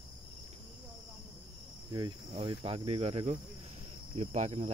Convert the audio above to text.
यो अब पाक्दै गरेको, यो पाक्न।